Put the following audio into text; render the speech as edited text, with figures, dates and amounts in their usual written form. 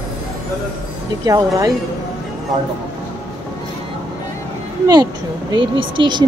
ये क्या हो रहा है? Metro railway station.